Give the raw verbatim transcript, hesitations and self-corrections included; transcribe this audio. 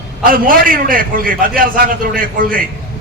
அது மோடியினுடைய கொள்கை, மத்திய அரசாங்கத்தினுடைய கொள்கை.